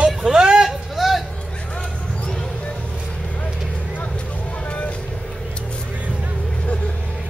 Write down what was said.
Opgelet! Opgelet!